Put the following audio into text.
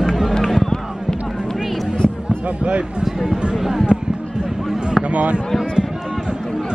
Come, babe. Come on.